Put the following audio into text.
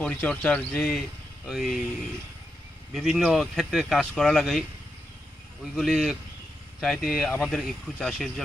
পরিচর্যার যে ওই বিভিন্ন ক্ষেত্রে কাজ করা লাগে, ওইগুলি চাইতে আমাদের ইক্ষু চাষের জন্য।